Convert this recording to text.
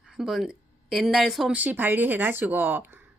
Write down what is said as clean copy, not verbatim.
한번 옛날 솜씨 발휘해 가지고.